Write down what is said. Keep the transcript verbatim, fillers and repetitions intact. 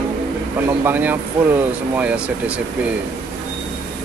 Penumpangnya full semua ya, C D C B.